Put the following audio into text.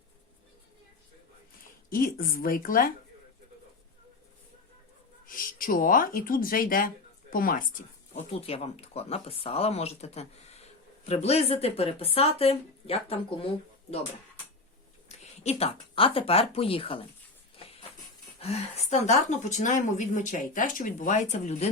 І звикле, що, і тут вже йде по масті. Отут я вам тако написала, можете те приблизити, переписати, як там кому добре. І так, а тепер поїхали. Стандартно починаємо від мечей. Те, що відбувається в людини.